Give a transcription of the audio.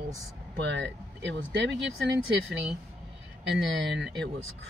But it was Debbie Gibson and Tiffany, and then it was